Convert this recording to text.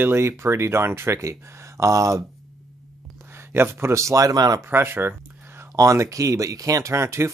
Really pretty darn tricky. You have to put a slight amount of pressure on the key, but you can't turn it too